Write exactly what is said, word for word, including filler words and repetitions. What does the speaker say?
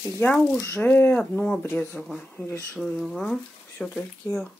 Я уже одну обрезала. Решила все-таки.